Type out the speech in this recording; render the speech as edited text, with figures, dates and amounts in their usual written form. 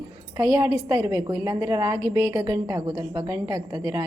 ಕೈ ಆಡಿಸ್ತಾ ಇರಬೇಕು, ಇಲ್ಲಾಂದರೆ ರಾಗಿ ಬೇಗ ಗಂಟಾಗೋದಲ್ವ, ಗಂಟಾಗ್ತದೆ ರಾಗಿ.